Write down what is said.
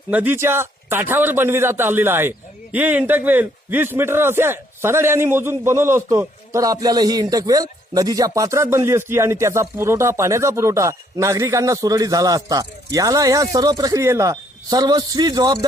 नदीच्या काठावर बनविण्यात आलेला आहे. ही इंटकवेल 20 मीटर असे सरळ यांनी मोजून बनवलं असतो तर आपल्याला ही इंटकवेल नदीच्या पात्रात बनली असती आणि त्याचा पुरवठा, पाण्याचा पुरवठा नागरिकांना सुरळीत झाला असता. याला, ह्या सर्व प्रक्रियेला सर्वस्वी जबाबदारी.